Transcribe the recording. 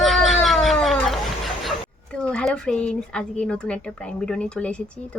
তো hello friends, আজকে নতুন একটা প্রাইম ভিডিও নিয়ে চলে এসেছি। তো।